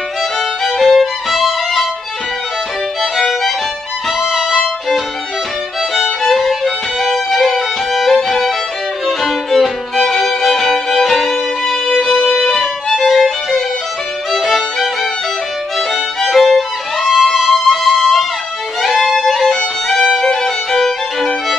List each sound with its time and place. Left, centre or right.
0.7 s music: centre
3.0 s music: centre
4.2 s music: centre
5.9 s violin: centre
12.3 s music: centre
15.9 s music: centre
17.0 s music: centre
18.8 s violin: centre